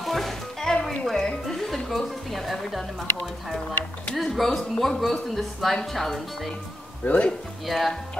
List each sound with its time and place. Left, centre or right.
0.0 s music: centre
4.1 s speech: centre
7.1 s speech: left
7.6 s speech: centre